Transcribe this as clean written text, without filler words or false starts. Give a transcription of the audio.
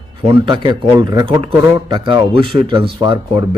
ফোনটাকে call record করো, টাকা অবশ্যই ট্রান্সফার করবে।